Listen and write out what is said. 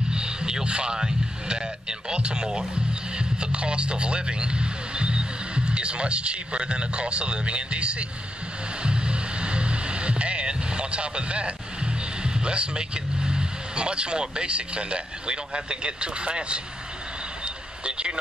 You'll find that in Baltimore, the cost of living is much cheaper than the cost of living in D.C. And on top of that, let's make it much more basic than that. We don't have to get too fancy. Did you know?